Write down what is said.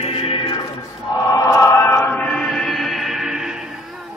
Аминь.